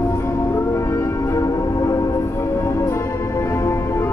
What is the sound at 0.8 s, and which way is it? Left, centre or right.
Music, left.